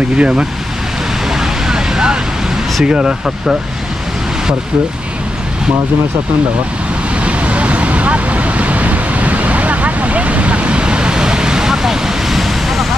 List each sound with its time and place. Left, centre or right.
0.2 s speech: right
1.7 s vehicle: centre
2.8 s speech: centre
7.2 s vehicle: right; by 12.8 s centre